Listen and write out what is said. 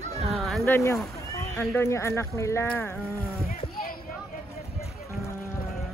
Andun yung anak nila.